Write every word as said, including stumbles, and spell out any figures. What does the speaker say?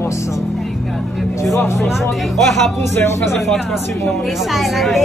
Tirou a foto. Olha a Rapunzel, vou fazer foto com a Simone. Deixa ela.